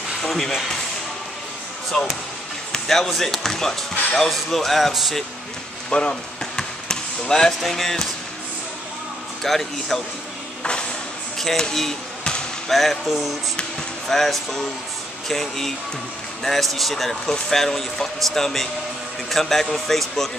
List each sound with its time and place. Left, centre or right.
0.2 s speech: centre
2.7 s speech: centre
5.9 s speech: centre
9.4 s speech: centre
10.6 s music: centre
11.3 s speech: centre